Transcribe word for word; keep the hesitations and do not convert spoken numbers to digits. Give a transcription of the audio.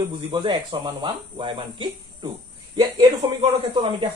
বুজিব যে এক্সৰ মান ওৱান, ৱাই মান কি টু। ইয়াত এইটো সমীকৰণৰ ক্ষেত্ৰত আমি এতিয়া।